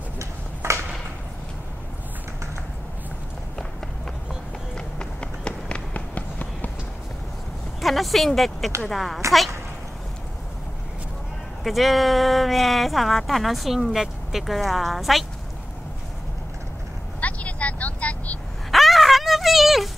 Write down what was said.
楽しんでってください。50名様楽しんでってください。アキルさんのんさんに。あー、花火。